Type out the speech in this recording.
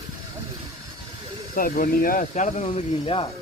Sir, இப்போ நீங்கள் சேலத்துல வந்துருக்கீங்க இல்லையா?